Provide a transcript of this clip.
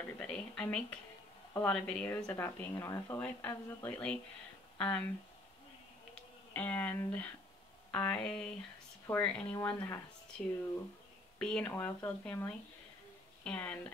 Everybody. I make a lot of videos about being an oilfield wife as of lately, and I support anyone that has to be an oilfield family, and